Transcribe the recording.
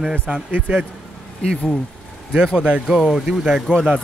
And hated evil. Therefore thy God, even thy God has.